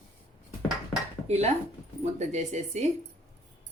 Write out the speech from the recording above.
ఇలా ముద్ద చేసేసి.